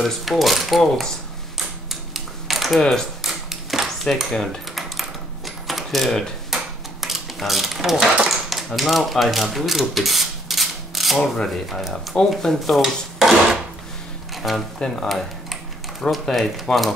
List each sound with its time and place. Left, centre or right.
0.0 s speech: centre
1.9 s typing: centre
2.8 s speech: centre
3.2 s typewriter: centre
4.0 s a sound: centre
6.5 s dishes: centre
8.5 s typewriter: centre
11.1 s speech: centre
14.3 s music: centre
15.0 s speech: centre